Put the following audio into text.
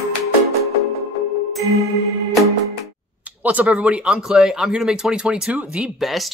What's up, everybody? I'm Clay. I'm here to make 2022 the best